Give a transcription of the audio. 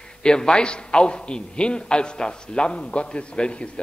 Er weist auf ihn hin als das Lamm Gottes, welches